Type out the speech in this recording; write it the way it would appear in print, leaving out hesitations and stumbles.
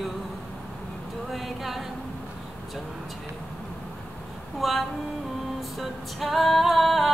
อยู่ ด้วยกัน จนถึง วัน สุดท้า